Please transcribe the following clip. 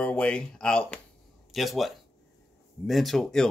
Way out. Guess what? Mental illness.